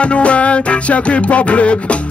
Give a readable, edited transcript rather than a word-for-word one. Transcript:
Way, Czech Republic.